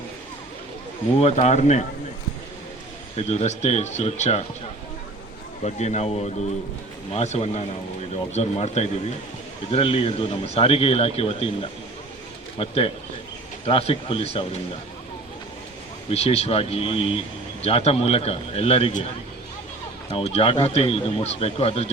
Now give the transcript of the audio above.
36ನೇ ಇದು ರಸ್ತೆ ಸುರಕ್ಷಾ ಬಗ್ಗೆ ನಾವು ಅದು ಮಾಸವನ್ನು ನಾವು ಇದು ಅಬ್ಸರ್ವ್ ಮಾಡ್ತಾ ಇದ್ದೀವಿ. ಇದರಲ್ಲಿ ಇದು ನಮ್ಮ ಸಾರಿಗೆ ಇಲಾಖೆ ವತಿಯಿಂದ ಮತ್ತು ಟ್ರಾಫಿಕ್ ಪೊಲೀಸ್ ಅವರಿಂದ ವಿಶೇಷವಾಗಿ ಈ ಜಾಥಾ ಮೂಲಕ ಎಲ್ಲರಿಗೆ ನಾವು ಜಾಗೃತಿ ಇದು ಮೂಡಿಸಬೇಕು. ಅದರ.